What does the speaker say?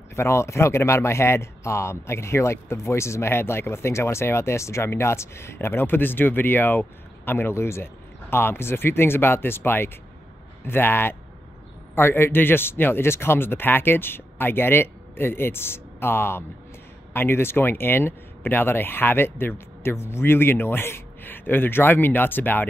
If I don't get them out of my head, I can hear like the voices in my head, like about things I want to say about this to drive me nuts. And if I don't put this into a video, I'm gonna lose it. Because there's a few things about this bike that are, they just, you know, it just comes with the package. I get it. It's I knew this going in, but now that I have it, they're really annoying. They're driving me nuts about